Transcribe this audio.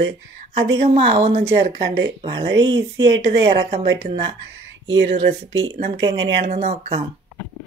അധികം മാവൊന്നും ചേർക്കാണ്ട് വളരെ ഈസി ആയിട്ട് തയ്യാറാക്കാൻ പറ്റുന്ന ഈ ഒരു റെസിപ്പി നമുക്ക് എങ്ങനെയാണെന്ന് നോക്കാം.